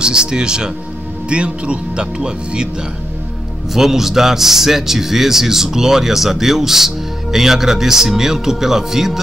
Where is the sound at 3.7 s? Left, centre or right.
Centre.